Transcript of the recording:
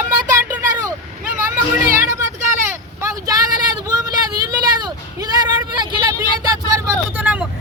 అమ్మద్దు అంటున్నారు. మేము అమ్మకుండా ఏడ బతకాలి? మాకు జాగ లేదు, భూమి లేదు, ఇల్లు లేదు. ఇదే రోడ్డు మీద కిలో బియ్యం తెచ్చుకొని బతుకుతున్నాము.